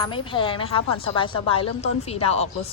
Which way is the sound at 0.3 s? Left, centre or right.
Centre.